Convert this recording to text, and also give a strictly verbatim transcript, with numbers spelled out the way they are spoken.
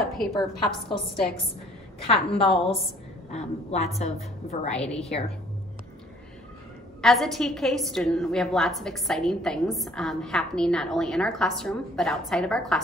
Paper, popsicle sticks, cotton balls, um, lots of variety here. As a T K student, we have lots of exciting things um, happening not only in our classroom, but outside of our classroom.